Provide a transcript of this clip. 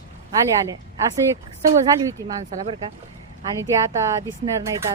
आले आले, असं एक सवय झाली होती माणसाला बरं का. आणि ते आता दिसणार नाही.